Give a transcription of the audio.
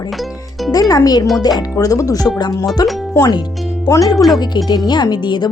দেন আমি এর মধ্যে অ্যাড করে দেবো 200 গ্রাম মতন পনির। পনিরগুলোকে কেটে নিয়ে আমি দিয়ে দেবো।